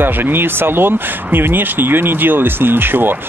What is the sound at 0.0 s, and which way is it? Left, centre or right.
Speech, right.